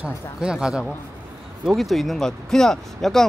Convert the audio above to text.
그냥 가자고. 여기 또 있는 것 같아. 그냥 약간.